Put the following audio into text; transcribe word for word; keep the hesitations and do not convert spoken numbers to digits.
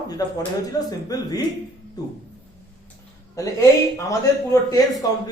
যেটা পরে হয়েছিল simple V two. তাহলে এই আমাদের পুরো টেন্স কমপ্লিট।